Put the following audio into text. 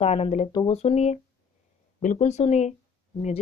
आनंद ले, तो वो सुनिए, बिल्कुल सुनिए। म्यूजिक।